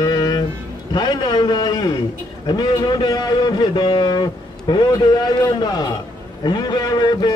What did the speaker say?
ထိုင်းနိုင်ငံ၏အမြင့်ဆုံးတရားရုံးဖြစ်သောဗဟိုတရားရုံးမှအယူခံကိုပယ်။